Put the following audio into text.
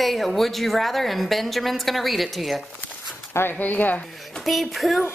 Would you rather, and Benjamin's going to read it to you. All right, here you go. Be poop.